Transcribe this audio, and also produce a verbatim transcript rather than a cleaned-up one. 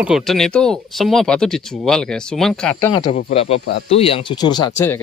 Golden itu semua batu dijual guys. Cuman kadang ada beberapa batu yang jujur saja ya.